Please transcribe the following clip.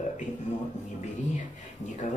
Но не бери никого.